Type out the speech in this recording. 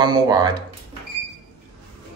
One more ride.